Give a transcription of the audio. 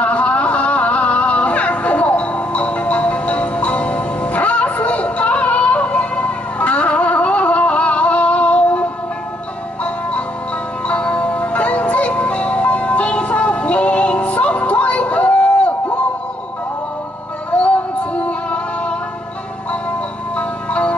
怕什么？他睡到。